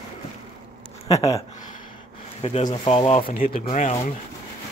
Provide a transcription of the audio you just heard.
If it doesn't fall off and hit the ground.